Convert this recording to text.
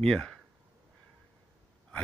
Mir.